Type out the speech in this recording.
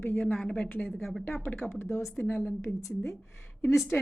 బియ్యం నానబెట్టలేదు కాబట్టి అప్పటికప్పుడు దోశ తినాలనిపించింది. ఇన్స్టెంట్.